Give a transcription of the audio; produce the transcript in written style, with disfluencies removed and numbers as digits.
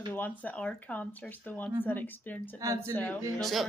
The ones that are cancers, the ones that experience it themselves. Absolutely.